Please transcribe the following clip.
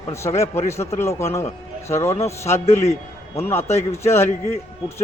पण सगळ्या परिसरातील लोकांना सर्वांना साथ दिली, म्हणून आता एक विचार झाली की पुढचे.